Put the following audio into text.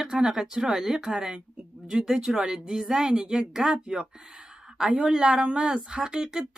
Qanaqa chiroyli, qarang. Juda chiroyli, dizayniga gap yo'q. Ayollarimiz haqiqiy.